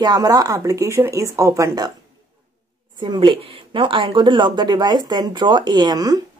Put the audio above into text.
Camera application is opened. Simply. Now I am going to lock the device, then draw M.